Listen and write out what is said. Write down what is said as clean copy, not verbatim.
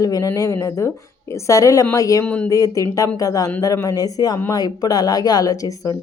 విననే వినదు. సరేలేమ్మా ఏముంది తింటాం కదా అందరం అనేసి అమ్మ ఇప్పుడు అలాగే ఆలోచిస్తుంటుంది.